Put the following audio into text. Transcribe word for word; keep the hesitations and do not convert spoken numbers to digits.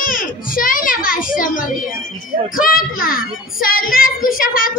Hmm, şöyle başlamalıyım. Korkma, sönmez bu şafak.